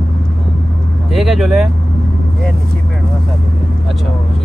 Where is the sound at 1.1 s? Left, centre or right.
Centre.